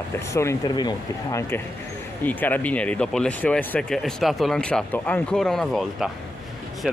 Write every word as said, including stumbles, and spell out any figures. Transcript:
Sono intervenuti anche i carabinieri dopo l'S O S che è stato lanciato ancora una volta.